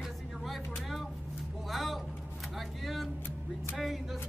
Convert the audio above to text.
That's in your rifle now. Pull out, back in, retain this.